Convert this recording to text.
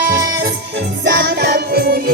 За таку.